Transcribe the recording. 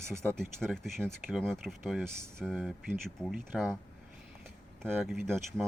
Z ostatnich 4000 km to jest 5,5 litra. Tak jak widać, mam